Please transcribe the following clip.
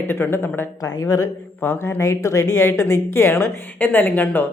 ഇട്ടിട്ടുണ്ട്. നമ്മുടെ ഡ്രൈവർ പോകാനായിട്ട് റെഡിയായിട്ട് നിൽക്കുകയാണ്. എന്നാലും കണ്ടോ,